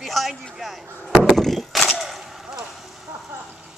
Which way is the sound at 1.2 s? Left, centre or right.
Centre.